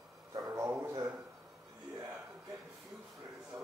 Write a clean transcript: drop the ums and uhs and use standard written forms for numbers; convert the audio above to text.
Got to roll with it. Yeah, I'm getting a feel for it.